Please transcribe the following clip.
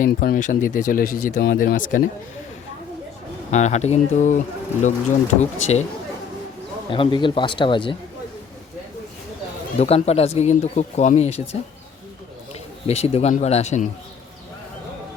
Information দিতে চলে এসেছি তোমাদের মাঝখানে। আর হাটে কিন্তু লোকজন ঢুকছে, এখন বিকেল 5টা বাজে। দোকানপাট আজকে কিন্তু খুব কমই এসেছে, বেশি দোকানপাট আসেনি।